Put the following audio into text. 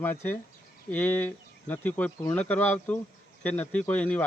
છે એ નથી કોઈ પૂર્ણ કરવા આવતું કે નથી કોઈ એની.